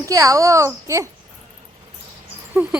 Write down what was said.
કે આવો કે.